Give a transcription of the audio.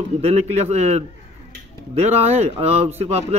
देने के लिए दे रहा है और सिर्फ अपने।